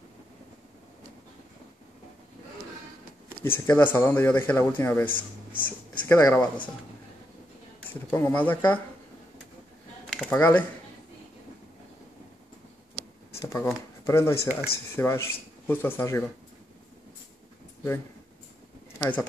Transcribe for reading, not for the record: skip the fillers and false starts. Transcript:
Y se queda hasta donde yo dejé la última vez. Se queda grabado, o sea. Si le pongo más de acá, apagale. Se apagó. Prendo y se va justo hasta arriba. Ven. Ahí está.